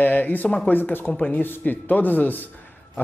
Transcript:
Isso é uma coisa que as companhias, que todas as